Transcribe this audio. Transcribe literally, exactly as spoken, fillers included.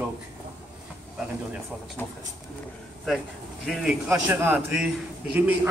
Choke. Par une dernière fois, merci mon frère. Fait que j'ai les crochets rentrés, j'ai mes.